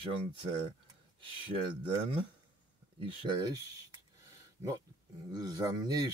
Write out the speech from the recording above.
2007 i 6. No, za mniejsze.